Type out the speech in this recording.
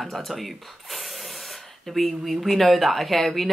I tell you. We know that, okay? We know.